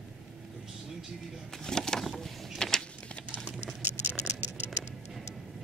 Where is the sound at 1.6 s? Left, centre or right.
Centre.